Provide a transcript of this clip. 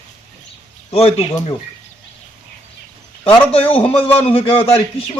તોય તું ગમ્યો. તારે તો એવું સમજવાનું છે કે હવે તારી કિસ્મત.